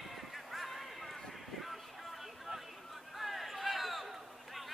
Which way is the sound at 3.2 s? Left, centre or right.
Centre.